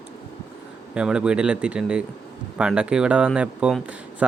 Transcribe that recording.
നമ്മൾ പീടികയിലെത്തിയിട്ടുണ്ട്. പണ്ടൊക്കെ ഇവിടെ വന്നപ്പം.